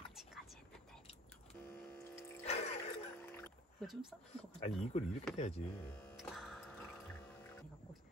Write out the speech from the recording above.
아직까지 했는데 이거 좀 싸는 것 같다. 아니, 이걸 이렇게 돼야지. 내가 꼭.